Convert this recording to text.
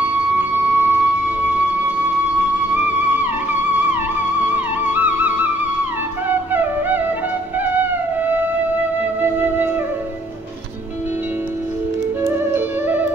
(no speech)